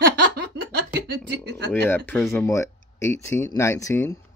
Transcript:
I'm not going to do that. We got Prizm, what, 18, 19?